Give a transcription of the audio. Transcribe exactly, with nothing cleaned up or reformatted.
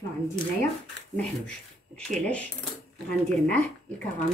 عندي هنايا محلوش، داكشي علاش غندير معاه الكراميل.